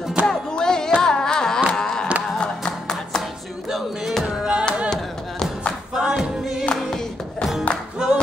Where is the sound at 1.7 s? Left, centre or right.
Centre.